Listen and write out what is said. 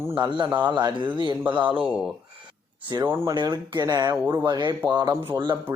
நல்ல நாள் அரிது என்பதாலோ சிரோன்மணிகளுக்கென ஒரு வகை பாடம் சொல்ல.